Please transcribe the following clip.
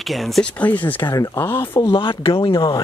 This place has got an awful lot going on.